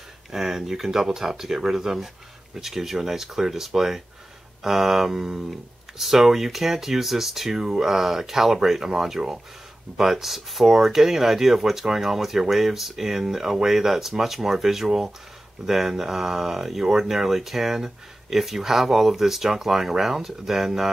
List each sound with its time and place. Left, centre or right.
0.3 s speech: centre